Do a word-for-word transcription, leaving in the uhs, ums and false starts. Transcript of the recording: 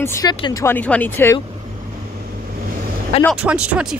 Stripped in twenty twenty-two and not twenty twenty.